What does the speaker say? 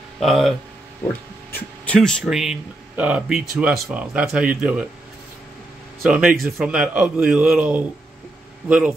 Or two screen B2S files. That's how you do it. So it makes it from that ugly little